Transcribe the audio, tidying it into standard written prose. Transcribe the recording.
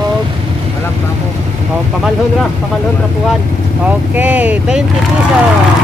Walang trapo. Oh, pamalhon ra, pamalhon trapuhan. Okay, 20 pesos.